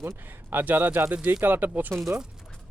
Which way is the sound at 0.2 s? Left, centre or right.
Right.